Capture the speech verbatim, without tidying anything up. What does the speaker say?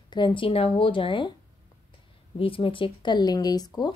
Crunchy ना हो जाएं। बीच में चेक कर लेंगे इसको।